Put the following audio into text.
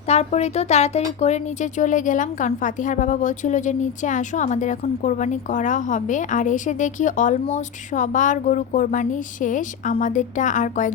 তারপরে তো তাড়াতাড়ি করে নিচে চলে গেলাম, কারণ ফাতিহার বাবা বলছিল যে নিচে আসো, আমাদের এখন কোরবানি করা হবে। আর এসে দেখি অলমোস্ট সবার গরু কোরবানি শেষ, আমাদেরটা আর কয়েক।